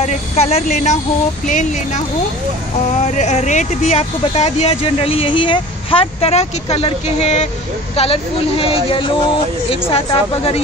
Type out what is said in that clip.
Colour लेना हो, plane लेना हो, और रेट भी आपको बता दिया, जनरली यही है। हर तरह के कलर के हैं, कलरफुल हैं, येलो एक साथ आप अगर।